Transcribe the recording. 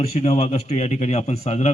वर्षी 9 ऑगस्ट या ठिकाणी आपण साजरा.